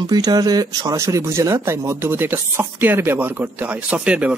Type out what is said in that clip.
কম্পিউটারে সরাসরি বুঝে না, তাই মধ্যবর্তী একটা সফটওয়্যার ব্যবহার করতে হয়, সফটওয়্যার ব্যবহার।